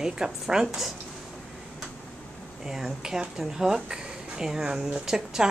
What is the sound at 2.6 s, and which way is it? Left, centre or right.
Speech, centre.